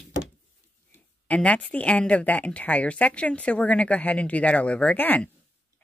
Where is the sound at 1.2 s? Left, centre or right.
Centre.